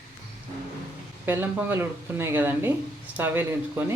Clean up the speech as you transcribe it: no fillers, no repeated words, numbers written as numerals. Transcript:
బెల్లం పొంగల్ ఉడుకుతున్నాయి కదండి, స్టవ్ వెలిగించుకొని.